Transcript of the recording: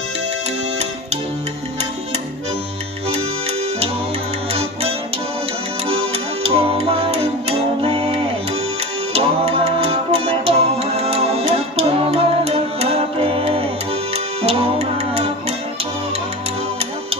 Poma, poma, una poma i un pomet. Poma, poma, poma, una poma de paper. Poma, poma, poma, una.